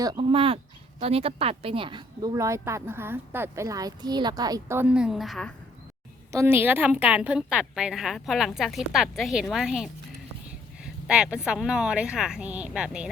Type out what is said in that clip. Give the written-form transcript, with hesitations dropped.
อะมากๆ ตอนนี้ก็ตัดไปเนี่ย ดูรอยตัดนะคะ ตัดไปหลายที่แล้วก็อีกต้นหนึ่งนะคะ ต้นนี้ก็ทำการเพิ่งตัดไปนะคะ พอหลังจากที่ตัดจะเห็นว่าเห็น แตกเป็นสองหนอเลยค่ะนี่แบบนี้